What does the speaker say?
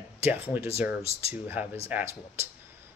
Definitely deserves to have his ass whooped.